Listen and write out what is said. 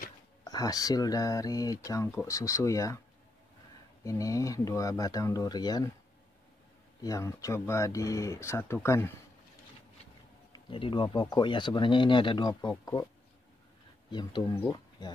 Hasil dari cangkok susu ya. Ini dua batang durian yang coba disatukan. Jadi dua pokok ya, sebenarnya ini ada dua pokok yang tumbuh ya.